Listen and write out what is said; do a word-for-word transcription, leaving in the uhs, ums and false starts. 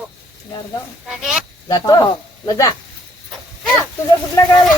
गारगाव. जातो मजा. तुझं कुठलं गाव आहे?